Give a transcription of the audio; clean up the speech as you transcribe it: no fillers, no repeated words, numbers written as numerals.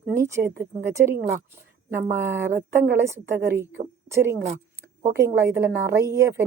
சேர்த்துக்குங்க, சரிங்களா? நம்ம ரத்தங்களை சுத்திகரிக்கும், சரிங்களா? ஓகேங்களா? இதில் நிறைய.